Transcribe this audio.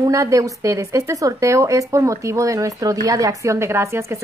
Una de ustedes. Este sorteo es por motivo de nuestro Día de Acción de Gracias que se